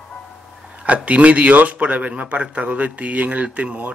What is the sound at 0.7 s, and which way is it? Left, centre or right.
Speech, right.